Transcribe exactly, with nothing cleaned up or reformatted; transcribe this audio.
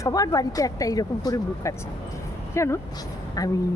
সবার বাড়িতে একটা এইরকম করে মুখ আছে, জানো। আমি।